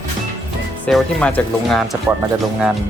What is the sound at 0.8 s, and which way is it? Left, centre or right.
Speech, centre.